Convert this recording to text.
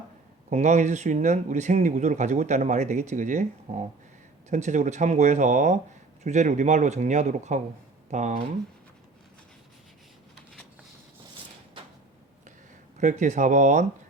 건강해질 수 있는 우리 생리 구조를 가지고 있다는 말이 되겠지, 그지? 전체적으로 참고해서 주제를 우리말로 정리하도록 하고, 다음 Practice 4번.